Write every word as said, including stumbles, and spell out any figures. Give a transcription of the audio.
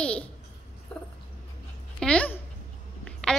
ฮะ อะไ